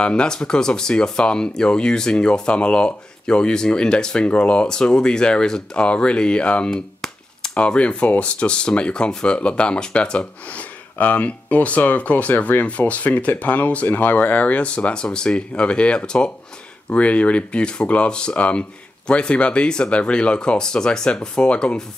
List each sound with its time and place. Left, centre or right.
0.0 s speech: centre
6.7 s a sound: centre
7.5 s speech: left